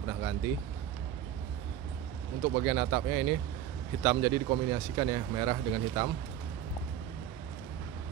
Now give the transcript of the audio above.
Pernah ganti. Untuk bagian atapnya ini hitam, jadi dikombinasikan ya, merah dengan hitam.